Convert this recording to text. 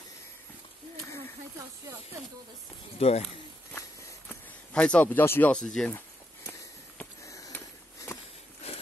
因为他们拍照需要更多的时间。对，拍照比较需要时间。